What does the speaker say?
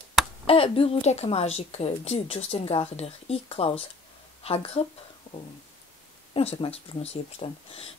A Biblioteca Mágica de Jostein Gaarder e Klaus Hagerup, eu não sei como é que se pronuncia, portanto.